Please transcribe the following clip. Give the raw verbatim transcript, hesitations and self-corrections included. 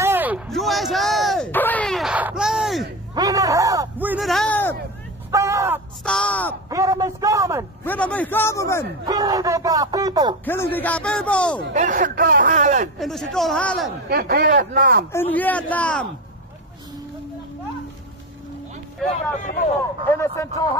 U S A! Please! Please! We need help! We need help! Stop! Stop! Vietnamese government! Vietnamese government! Killing the people! Killing the people! In Central Highland! In the Central Highland! In Vietnam! In Vietnam! In the Central.